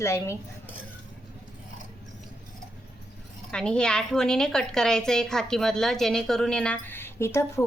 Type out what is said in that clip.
आहे मी. आणि हे आठवणीने कट करायचं आहे खाकीमधलं, जेणेकरून आहे ना इथं.